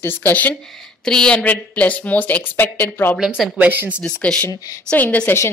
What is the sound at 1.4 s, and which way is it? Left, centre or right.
A woman's voice, left.